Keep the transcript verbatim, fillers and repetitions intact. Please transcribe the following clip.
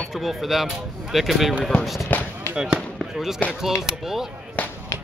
Comfortable for them, that can be reversed. Thanks. So we're just gonna close the bolt.